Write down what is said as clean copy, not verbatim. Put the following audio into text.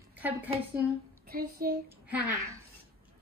开不开心？开心。哈哈。